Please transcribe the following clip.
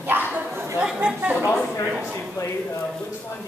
Yeah. Of all the characters you played, which one do